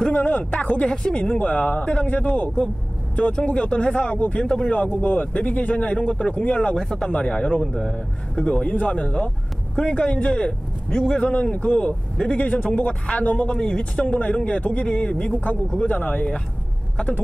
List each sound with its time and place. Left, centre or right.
0.1 s speech: left
0.5 s speech: left
1.0 s speech: centre
1.4 s speech: left; by 4.7 s centre
4.7 s speech: left
6.8 s speech: centre
7.1 s speech: left
13.6 s speech: centre
14.0 s speech: left
14.3 s speech: centre
16.0 s speech: left